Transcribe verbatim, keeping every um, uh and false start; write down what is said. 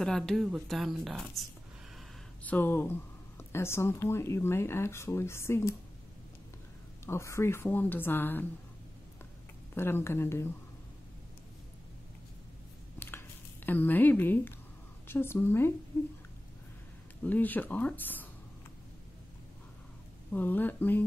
That I do with Diamond Dotz. So at some point you may actually see a free form design that I'm gonna do. And maybe, just maybe, Leisure Arts will let me.